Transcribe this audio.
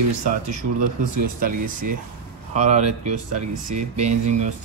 Bir saati, şurada hız göstergesi, hararet göstergesi, benzin göstergesi.